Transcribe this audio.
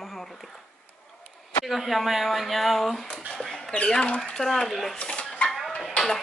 En un ratico. Chicos, ya me he bañado. Quería mostrarles las